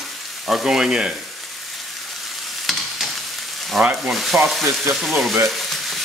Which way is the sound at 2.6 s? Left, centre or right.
Centre.